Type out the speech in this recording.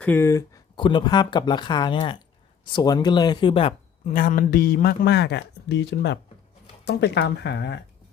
คือคุณภาพกับราคาเนี่ย สวนกันเลยคือแบบงานมันดีมากๆอะ่ะ ดีจนแบบ ต้องไปตามหา